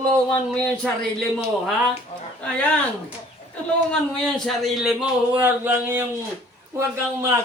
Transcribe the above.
Tulungan mo yung sarili mo, ha? Ayan. Tulungan mo yung sarili mo. Huwag kang.